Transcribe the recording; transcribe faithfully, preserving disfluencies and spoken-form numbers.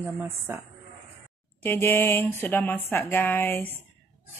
Masak. Jeng jeng, sudah masak guys.